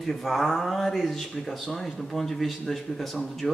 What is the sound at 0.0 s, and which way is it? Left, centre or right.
Speech, centre.